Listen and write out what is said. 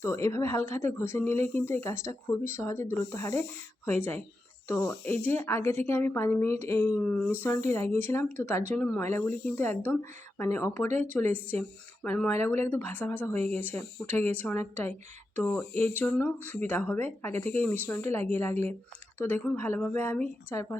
তো এভাবে হালকা হাতে ঘষে নিলেই কিন্তু এই কাজটা খুবই সহজে দ্রুত হারে হয়ে যায়। তো এই যে আগে থেকে আমি 5 মিনিট এই মিশ্রণটি লাগিয়েছিলাম, তো তার জন্য ময়লাগুলি কিন্তু একদম মানে ওপরে চলে এসছে, মানে ময়লাগুলি একদম ভাসা ভাসা হয়ে গেছে, উঠে গেছে অনেকটাই। তো এর জন্য সুবিধা হবে আগে থেকে এই মিশ্রণটি লাগিয়ে রাখলে। তো দেখুন ভালোভাবে আমি চারপাশ।